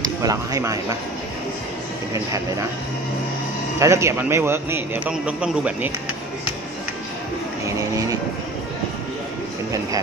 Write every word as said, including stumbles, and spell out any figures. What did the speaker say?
เวลาเขาให้มาเห็นปะ เป็นแผ่นๆเลยนะ ใช้ตะเกียบมันไม่ work นี่เดี๋ยวต้องต้องต้องดูแบบนี้ นี่นี่นี่นี่ เป็นแผ่นๆ